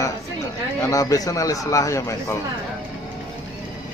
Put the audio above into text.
Ngana bis kan ngalih selah ya mengkol.